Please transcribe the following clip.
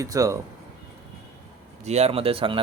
GRमध्ये सांगण्यात.